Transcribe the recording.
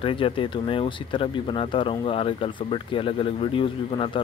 रह जाते हैं, तो मैं उसी तरह भी बनाता रहूँगा, हर एक अल्फ़ाबेट के अलग अलग वीडियोज़ भी बनाता।